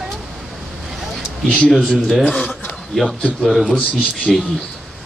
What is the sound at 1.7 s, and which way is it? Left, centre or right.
Speech, centre.